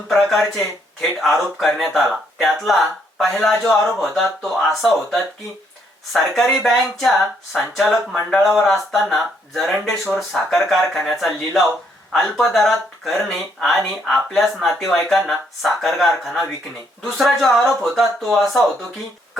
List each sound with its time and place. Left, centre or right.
0.1 s speech: centre